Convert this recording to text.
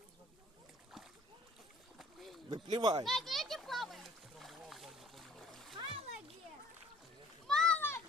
Виплівай. Настя, як я плаваю? Молодец. Молодец.